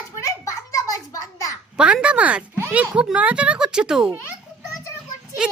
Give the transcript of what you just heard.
বান্দা মাছ, বান্দা। বান্দা মাছ? এই খুব নড়াচড়া করছে তো। খুব নড়াচড়া করছে। এই।